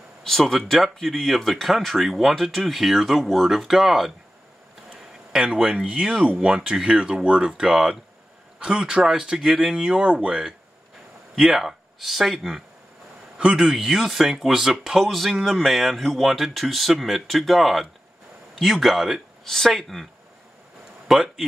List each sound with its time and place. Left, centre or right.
0.2 s speech: centre
5.3 s speech: centre
11.3 s speech: centre
19.4 s speech: centre
21.1 s speech: centre